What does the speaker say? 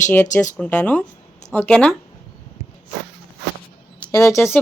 Share చేసుకుంటాను, ఓకేనా? ఇది వచ్చేసి.